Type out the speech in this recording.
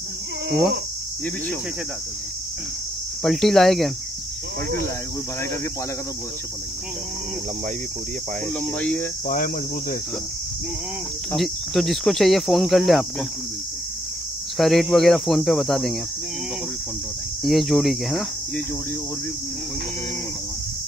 वो ये भी 6 6 दांत है। पलटी लाए गए? पलटी लाए, कोई भराई करके पालेगा तो बहुत अच्छे पलेंगे। लंबाई भी पूरी है, पाए लंबाई है, पाए मजबूत है इसका। तो जिसको चाहिए फ़ोन कर ले आपको। बिल्कुल बिल्कुल। इसका रेट वगैरह फ़ोन पे बता देंगे। बकरों की फ़ोन पे बताएंगे। ये जोड़ी के है ना? ये जोड़ी और भी कोई बकरे में बताऊँगा।